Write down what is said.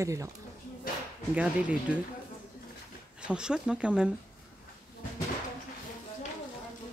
Elle est là. Regardez les deux. Elles sont chouettes, non, quand même?